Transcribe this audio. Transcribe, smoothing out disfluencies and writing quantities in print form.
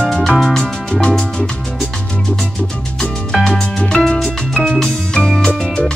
(no speech)